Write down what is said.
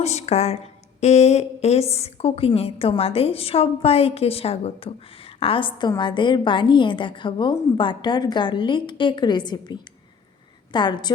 নমস্কার, এএস কুকিংয়ে তোমাদের সবাইকে স্বাগত। আজ তোমাদের বানিয়ে দেখাবো butter garlic egg recipe. তার